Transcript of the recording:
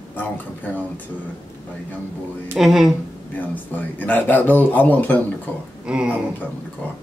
I don't compare them to like Young Boy. Be honest, like, and I want to play them in the car. I want to play them in the car.